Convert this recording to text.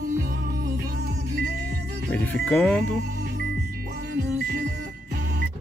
Verificando.